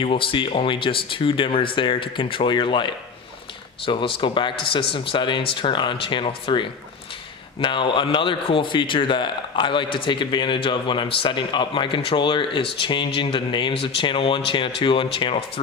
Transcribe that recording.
You will see only just two dimmers there to control your light. So let's go back to system settings, turn on channel 3. Now, another cool feature that I like to take advantage of when I'm setting up my controller is changing the names of channel 1, channel 2, and channel 3.